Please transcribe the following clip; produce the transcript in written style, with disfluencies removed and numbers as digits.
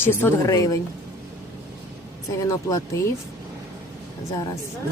600 гривень. Це він оплатив. Зараз.